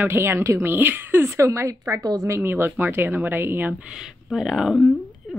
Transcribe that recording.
tan to me. So my freckles make me look more tan than what I am. But